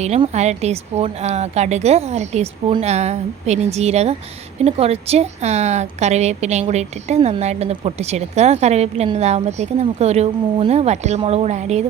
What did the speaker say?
അര ടീസ്പൂൺ കടുക്, അര ടീസ്പൂൺ പെരുംജീരകം, പിന്നെ കുറച്ച് കറിവേപ്പിലയും കൂടി ഇട്ടിട്ട് നന്നായിട്ടൊന്ന് പൊട്ടിച്ചെടുക്കുക. കറിവേപ്പില എന്നതാകുമ്പോഴത്തേക്ക് നമുക്കൊരു 3 വറ്റൽമുളക് കൂടെ ആഡ് ചെയ്ത്.